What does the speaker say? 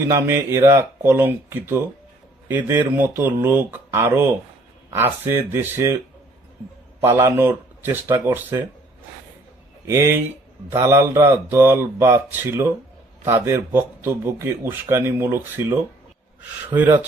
নামে এরা কলঙ্কিত। এদের মতো লোক আরও আছে, দেশে পালানোর চেষ্টা করছে। এই দালালরা দল বা ছিল, তাদের বক্তব্যকে উস্কানিমূলক ছিল। স্বৈরাচার।